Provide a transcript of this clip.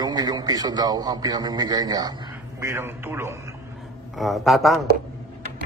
Milyong piso daw ang pinamimigay niya bilang tulong. Tatang.